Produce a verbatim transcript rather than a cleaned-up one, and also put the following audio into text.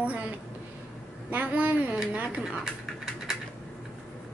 Helmet. That one will not come off.